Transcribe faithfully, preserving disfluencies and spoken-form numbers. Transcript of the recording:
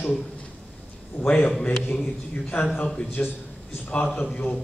Way of making it. You can't help it. Just it's part of your.